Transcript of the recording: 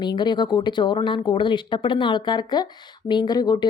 മീൻകറിയൊക്കെ കൂട്ടി ചോറുണ്ണാൻ കൂടുതൽ ഇഷ്ടപ്പെടുന്ന ആൾക്കാർക്ക് മീൻകറി കൂട്ടി.